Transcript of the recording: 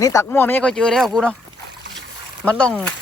นี่ตักมั่วไม่ค่อยเจอแล้วครูเนาะ มันต้อง